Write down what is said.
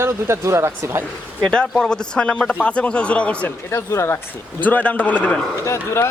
দুইটা জোড়া রাখছি ভাই। এটা পরবর্তী 6 নাম্বারটা 5 এবং 6 জোড়া করছেন। এটা জোড়া রাখছি। জোড়ায় দামটা বলে দিবেন। এটা জোড়া।